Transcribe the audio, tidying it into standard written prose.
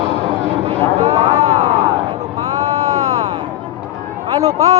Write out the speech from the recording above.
ไปลูกไป ไปลูกไป